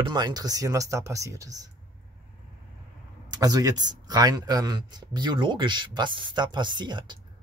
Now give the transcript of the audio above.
Würde mal interessieren, was da passiert ist. Also jetzt rein biologisch, was ist da passiert?